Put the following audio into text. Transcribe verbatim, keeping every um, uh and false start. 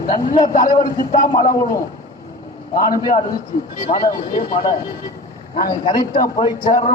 நல்ல தலைவருக்கு தான் மழை விழும். வானமே அழுதுச்சு, மழை, ஒரே மழை. நாங்க கரெக்டா போய் சேர்றோம்.